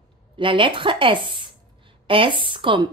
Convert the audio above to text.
La lettre S. S comme